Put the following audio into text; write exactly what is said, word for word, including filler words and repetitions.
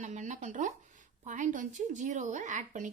நம்ம என்ன பண்ணுறோம்? பாயிண்ட் வந்து ஜீரோவை ஆட் பண்ணி.